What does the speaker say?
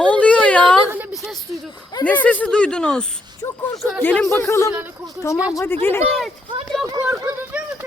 Oluyor ya? Öyle bir ses duyduk. Ne sesi duydunuz? Çok korkutucu. Gelin bakalım. Tamam, hadi gelin. Evet. Çok korkutucu.